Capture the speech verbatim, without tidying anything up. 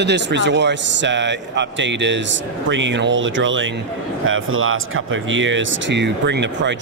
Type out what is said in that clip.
This resource uh, update is bringing in all the drilling uh, for the last couple of years to bring the project.